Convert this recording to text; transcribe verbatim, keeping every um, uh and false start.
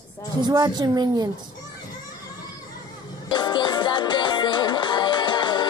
She's watching Minions. Just can't stop dancing. I, I.